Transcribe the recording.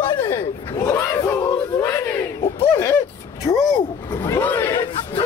Winning! Rifles winning! Bullets too! Bullets.